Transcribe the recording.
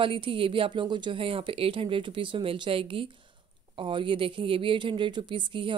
वाली थी, ये भी आप लोगों को जो है यहाँ पे 800 रुपीज़ में मिल जाएगी। और ये देखें, ये भी 800 रुपीज़ की है।